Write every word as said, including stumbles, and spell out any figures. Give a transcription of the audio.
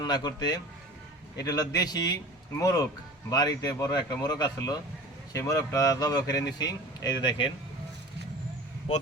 রান্না করতে। এটা হলো দেশি মোরগ, বাড়িতে বড় একটা মোরগ আছিল, সেই মোরগটা জবাই করে নিছি। এই যে দেখেন।